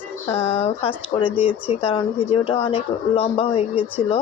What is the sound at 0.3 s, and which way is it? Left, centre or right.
Speech, left.